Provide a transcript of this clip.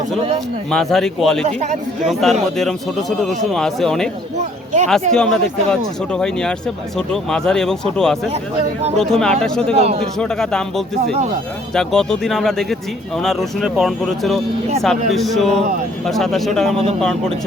মাঝারি কোয়ালিটি এবং তার মধ্যে এরকম ছোট ছোট রসুনও আছে অনেক। আজকেও আমরা দেখতে পাচ্ছি ছোট ভাই নিয়ে আসছে, ছোট মাঝারি এবং ছোট আছে। প্রথমে 2800 থেকে 2900 টাকা দাম বলতেছে, যা গতদিন আমরা দেখেছি ওনার রসুনের পরণ পড়েছিল 2600 বা 2700 টাকার মতন পরণ পড়েছিল।